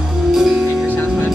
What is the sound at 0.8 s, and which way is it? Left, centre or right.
Music, centre.